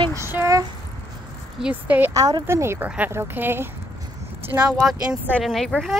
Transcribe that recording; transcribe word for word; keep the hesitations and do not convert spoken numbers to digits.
Make sure you stay out of the neighborhood, okay? Do not walk inside a neighborhood.